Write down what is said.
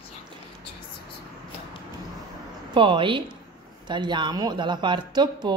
Poi tagliamo dalla parte opposta.